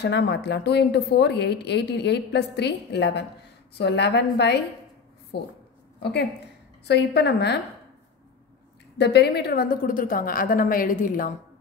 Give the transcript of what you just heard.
மாற்றலாம். 2 into 4 8, 8, 8 plus 3 11. So 11 by 4. Okay, so இப்போ நம்ம இந்த பெரிமீட்டர் வந்து கொடுத்துருக்காங்க, அதை நம்ம எழுதிடலாம்.